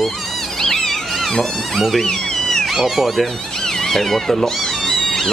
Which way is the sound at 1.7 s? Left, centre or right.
Centre.